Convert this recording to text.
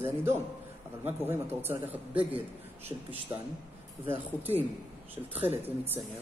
זה הנידון. אבל מה קורה אם אתה רוצה לקחת בגד של פשתן, והחוטים של תכלת הם מצמר?